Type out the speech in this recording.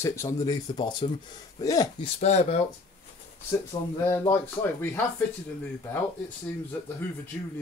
Sits underneath the bottom. But yeah, your spare belt sits on there like so. We have fitted a new belt. It seems that the Hoover Junior